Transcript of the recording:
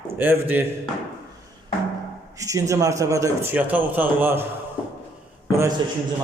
Evdir. İkinci mərtəbədə 3 yataq otağı var. Bura isə ikinci.